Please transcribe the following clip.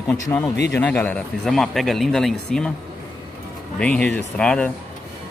Continuando o vídeo, né, galera? Fizemos uma pega linda lá em cima, bem registrada.